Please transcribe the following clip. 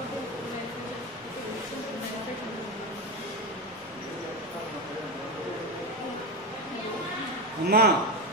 అమ్మా.